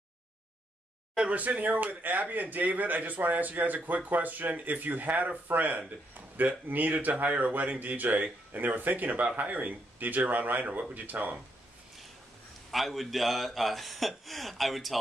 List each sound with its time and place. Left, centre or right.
1.3 s a man's voice: right
12.7 s a man's voice: centre